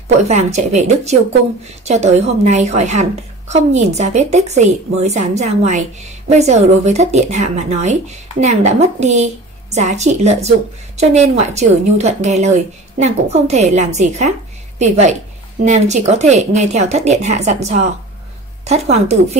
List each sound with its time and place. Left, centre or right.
0.2 s speech: right